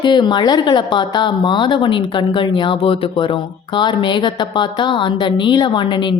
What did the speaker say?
மலர்களை பார்த்தா மாதவனின் கண்கள் ஞாபகத்துக்கு வரும். கார் மேகத்தை பார்த்தா அந்த நீலவண்ணனின்